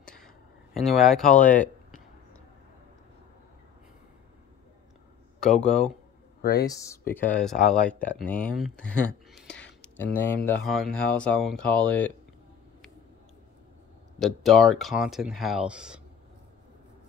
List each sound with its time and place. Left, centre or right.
0.0 s a sound: centre
0.7 s speech: centre
1.4 s speech: left
5.4 s speech: centre
14.2 s speech: centre